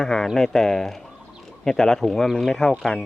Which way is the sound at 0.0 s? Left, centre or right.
Centre.